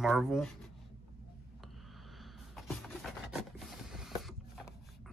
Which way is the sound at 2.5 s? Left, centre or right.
Centre.